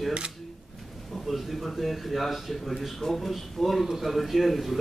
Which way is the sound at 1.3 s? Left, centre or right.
Centre.